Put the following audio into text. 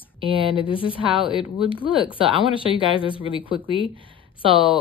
And this is how it would look. So I want to show you guys this really quickly. So